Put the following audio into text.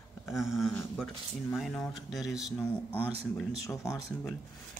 But in my note there is no R symbol. Instead of R symbol,